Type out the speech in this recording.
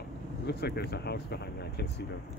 It looks like there's a house behind there. I can't see though.